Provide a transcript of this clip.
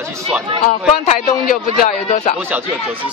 去算的。哦，光台东就不知道有多少。我小就有90。